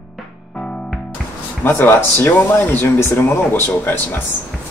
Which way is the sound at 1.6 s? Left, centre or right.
Left.